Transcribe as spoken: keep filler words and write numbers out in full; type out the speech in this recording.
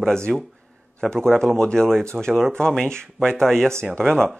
Brasil. Você vai procurar pelo modelo aí do seu roteador, provavelmente vai estar aí assim, ó, tá vendo? Ó?